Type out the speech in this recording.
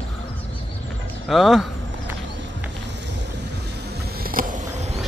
ها؟